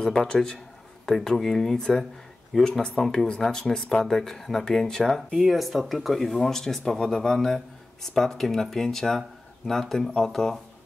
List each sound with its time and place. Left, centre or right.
0.0 s speech: centre
5.4 s speech: centre